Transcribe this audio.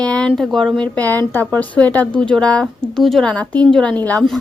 Pant, গরমের pant, তারপর sweater দুজোড়া না তিন জোড়া নিলাম।